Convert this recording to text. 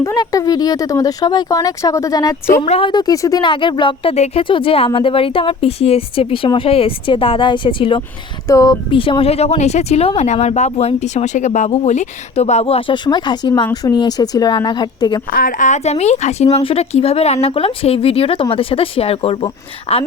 নতুন একটা ভিডিওতে তোমাদের সবাইকে অনেক স্বাগত জানাচ্ছি। তোমরা হয়তো কিছুদিন আগের ব্লগটা দেখেছো যে আমাদের বাড়িতে আমার পিসি এসছে, পিসেমশাই এসছে, দাদা এসেছিল। তো পিসেমশাই যখন এসেছিল, মানে আমার বাবু, আমি পিসেমশাইকে বাবু বলি, তো বাবু আসার সময় খাসির মাংস নিয়ে এসেছিলো রানাঘাট থেকে। আর আজ আমি খাসির মাংসটা কিভাবে রান্না করলাম সেই ভিডিওটা তোমাদের সাথে শেয়ার করব। আমি।